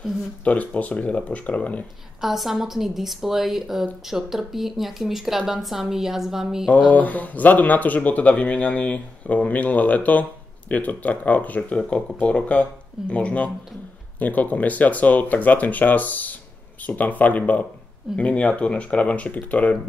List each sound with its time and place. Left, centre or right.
0.4 s speech: left
2.2 s a woman's voice: centre
6.9 s speech: left